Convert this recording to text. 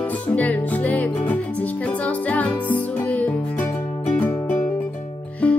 Schnellen Schlägen sich ganz aus der Hand zu geben.